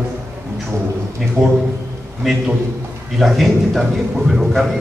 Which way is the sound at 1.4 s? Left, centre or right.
Right.